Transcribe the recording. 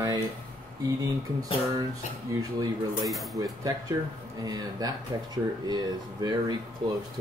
My eating concerns usually relate with texture, and that texture is very close to